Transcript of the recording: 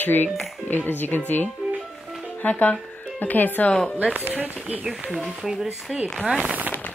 Intrigued, as you can see. Hi, Kong. Okay, so let's try to eat your food before you go to sleep, huh?